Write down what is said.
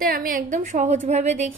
আমি একদম সহজভাবে।